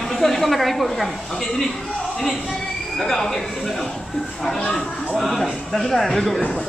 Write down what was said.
Ikut, ikut belakang, ikut belakang. Okey, sini. Sini. Belakang, okey, sini belakang. Belakang sana. Awak sudah. Dah sudah, duduk cepat.